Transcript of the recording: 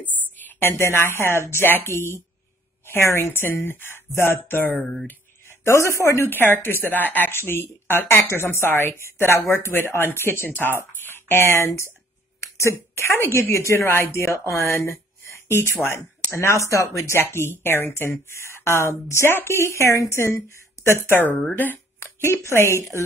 And then I have Jackie Harrington the Third. Those are four new characters that I actually, actors, I'm sorry, that I worked with on Kitchen Talk. And to kind of give you a general idea on each one, and I'll start with Jackie Harrington. Jackie Harrington the Third, he played